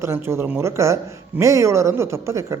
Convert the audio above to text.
ಹಂಚುವುದರ ಮೂಲಕ ಮೇ 7ರಂದು ತಪ್ಪದೆ.